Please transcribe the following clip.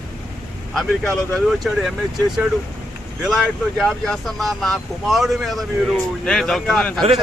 అమెరికాలో చదివి వచ్చాడు, ఎంఎస్ చేశాడు, డిలాయిట్లో జాబ్ చేస్తున్నా నా కుమారుడి మీద మీరు ఈ విధంగా కక్ష.